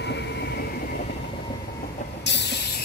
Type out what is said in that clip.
(no speech)